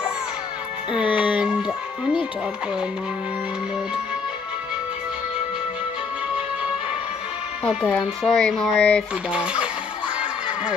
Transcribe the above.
And I need to upgrade Mario, dude. Okay, I'm sorry, Mario, if you die.